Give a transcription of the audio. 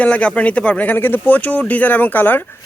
লাগে আপনি নিতে পারবেন। এখানে কিন্তু প্রচুর ডিজাইন এবং কালার।